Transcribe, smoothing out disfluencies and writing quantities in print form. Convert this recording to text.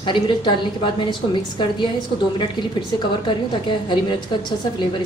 हरी मिर्च डालने के बाद मैंने इसको मिक्स कर दिया है। इसको 2 मिनट के लिए फिर से कवर कर रही हूँ ताकि हरी मिर्च का अच्छा सा फ्लेवर।